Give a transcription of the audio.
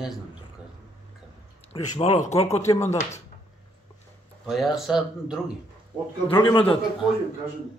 Ne znam to kada. Još malo, koliko ti je mandat? Pa ja sad drugi. Drugi mandat? Kad pođem, kažem.